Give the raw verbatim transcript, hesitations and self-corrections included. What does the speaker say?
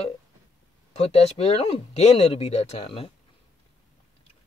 Put that spirit on you. Then it'll be that time, man.